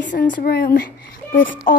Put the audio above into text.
Mason's room with all.